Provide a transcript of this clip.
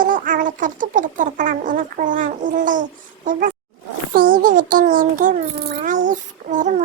அவளை கட்டிப்பிடித்திருக்கலாம் என கூறினான். இல்லை, விபச்சாரம் செய்து விட்டேன் என்று மாயிஸ் வெறும்.